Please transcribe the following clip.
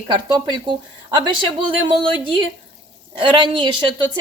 Картопельку, аби ще були молоді раніше, то це.